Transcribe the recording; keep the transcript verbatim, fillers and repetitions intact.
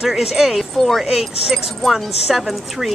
Is A four eight six one seven three.